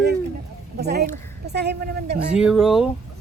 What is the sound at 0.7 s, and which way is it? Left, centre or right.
A woman's voice, right.